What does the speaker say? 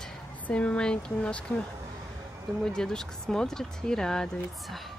Своими маленькими ножками. Думаю, дедушка смотрит и радуется.